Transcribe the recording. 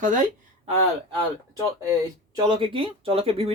যায়। আর আর চলকে কি, চলকে বিভিন্ন।